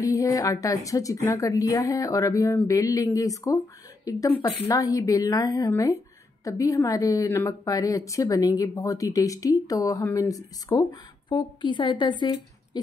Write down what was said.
ली है, आटा अच्छा चिकना कर लिया है और अभी हम बेल लेंगे इसको। एकदम पतला ही बेलना है हमें, तभी हमारे नमक पारे अच्छे बनेंगे, बहुत ही टेस्टी। तो हम इसको फोक की सहायता से।